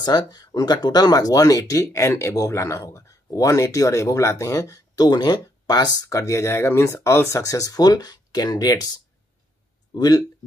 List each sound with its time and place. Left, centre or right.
0.0 s speech: left
5.0 s speech: left
6.0 s speech: left